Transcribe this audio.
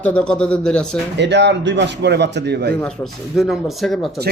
কতদিন দেরি আছে? এটা আর 2 মাস পরে বাচ্চা দিবে ভাই। 2 মাস পর, 2 নম্বর সেকেন্ড বাচ্চা।